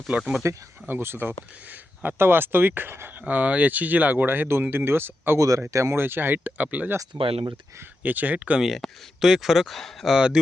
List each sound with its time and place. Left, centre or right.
0.1 s speech: right
3.2 s speech: right
5.4 s speech: right
6.0 s speech: right
7.0 s speech: right
8.0 s speech: right
8.6 s speech: centre